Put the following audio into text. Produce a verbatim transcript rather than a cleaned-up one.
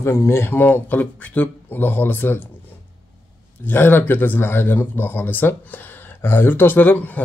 Mehmon qilib kutib, xudo xohlasa yayrab ketasizlar aylanib, xudo xohlasa. Yurtdoshlarim.